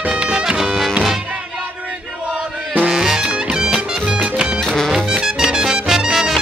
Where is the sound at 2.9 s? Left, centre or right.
Centre.